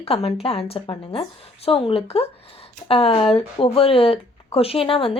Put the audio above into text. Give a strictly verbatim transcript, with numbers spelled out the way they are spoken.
கமெண்ட்டில் ஆன்சர் பண்ணுங்கள். ஸோ உங்களுக்கு ஒவ்வொரு கொஷினாக வந்து.